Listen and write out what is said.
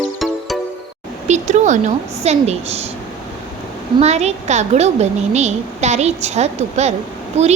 પિતૃઓનો સંદેશ. મારે કાગડો બનીને તારી છત ઉપર પૂરી.